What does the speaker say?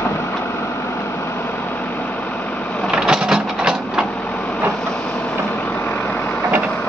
(no speech)